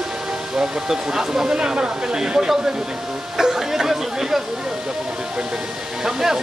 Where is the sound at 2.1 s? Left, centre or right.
Right.